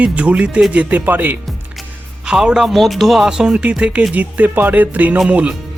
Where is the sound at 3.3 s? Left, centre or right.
Centre.